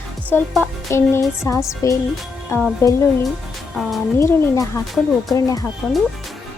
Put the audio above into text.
ಸ್ವಲ್ಪ ಎಣ್ಣೆ, ಸಾಸಿವೆ, ಬೆಳ್ಳುಳ್ಳಿ, ನೀರುಳ್ಳಿನ ಹಾಕ್ಕೊಂಡು ಒಗ್ಗರಣೆ ಹಾಕ್ಕೊಂಡು.